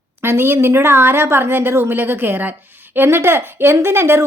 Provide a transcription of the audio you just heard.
നിന്നോട് ആരാ പറഞ്ഞത് എന്റെ റൂമിലേക്ക് കയറാൻ? എന്നിട്ട് എന്തിനെന്റെ